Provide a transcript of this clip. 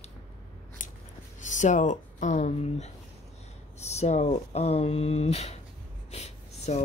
So.